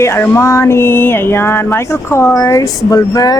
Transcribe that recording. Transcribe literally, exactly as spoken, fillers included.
Armani, ayan, Michael Kors, Burberry.